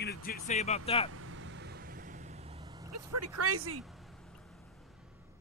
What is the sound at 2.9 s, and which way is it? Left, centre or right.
Speech, right.